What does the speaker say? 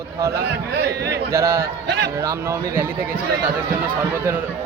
খাওয়ালাম। যারা রামনবমীর র্যালিতে গেছিলো তাদের জন্য শরবতের।